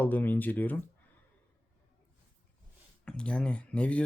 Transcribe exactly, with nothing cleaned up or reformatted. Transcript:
Aldığımı inceliyorum. Yani ne video.